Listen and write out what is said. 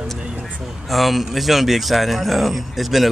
In that uniform? It's going to be exciting. It's been a